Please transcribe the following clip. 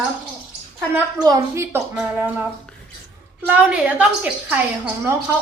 ถ้านับรวมที่ตกมาแล้วนะครับ เราเนี่ยจะต้องเก็บไข่ของน้องเขา